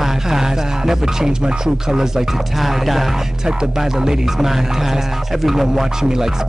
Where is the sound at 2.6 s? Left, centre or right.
Centre.